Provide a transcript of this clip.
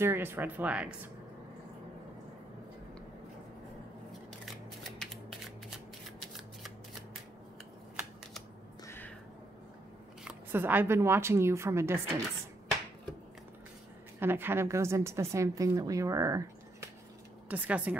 Serious red flags. It says, I've been watching you from a distance. And it kind of goes into the same thing that we were discussing.